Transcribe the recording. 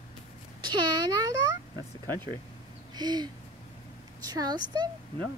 Canada? That's the country. Charleston? No.